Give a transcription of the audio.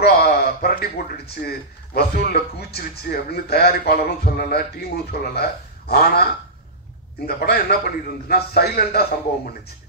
புரட்டி போட்டுடுச்சு, வசூல்ல குவிச்சிருச்சு அப்படின்னு தயாரிப்பாளரும் சொல்லலை, டீமும் சொல்லலை. ஆனா இந்த படம் என்ன பண்ணிட்டு இருந்துச்சுன்னா சைலண்டா சம்பவம் பண்ணுச்சு.